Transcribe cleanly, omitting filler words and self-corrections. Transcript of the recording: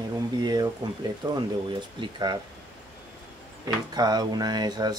Un video completo donde voy a explicar cada una de esas.